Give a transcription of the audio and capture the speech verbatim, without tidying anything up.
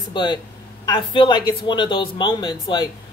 But I feel like it's one of those moments, like,